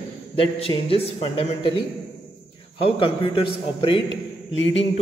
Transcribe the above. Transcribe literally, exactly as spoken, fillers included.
That changes fundamentally how computers operate, leading to.